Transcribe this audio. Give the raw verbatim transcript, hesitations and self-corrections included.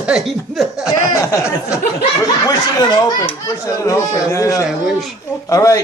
Wishing and hoping, wishing and hoping. I wish, I wish, I wish. All right.